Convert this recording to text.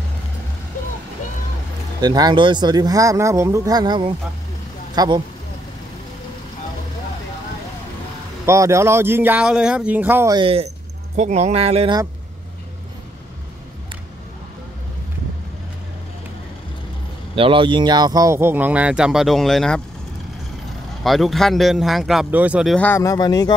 เดินทางโดยสวัสดิภาพนะครับผมทุกท่านครับผม ครับผม ก็เดี๋ยวเรายิงยาวเลยครับยิงเข้าไอ้โคกหนองนาเลยนะครับ เดี๋ยวเรายิงยาวเข้าโคกหนองนาจำปาดงเลยนะครับ ขอให้ทุกท่านเดินทางกลับโดยสวัสดิภาพนะวันนี้ก็